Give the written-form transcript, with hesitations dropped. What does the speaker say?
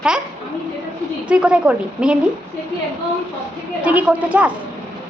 হ্যাঁ, তুই কোথায় করবি মেহেন্দি? তুই কি করতে চাস?